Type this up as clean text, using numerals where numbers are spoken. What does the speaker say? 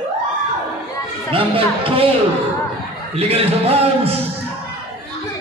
Number 12, illegal is bounds.